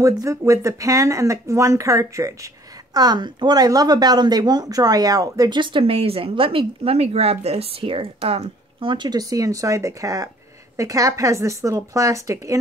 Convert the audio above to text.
With the pen and the one cartridge. What I love about them, they won't dry out. They're just amazing. Let me grab this here. I want you to see inside the cap. The cap has this little plastic.